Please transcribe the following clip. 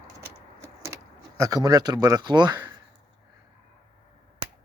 Акумулятор барахло.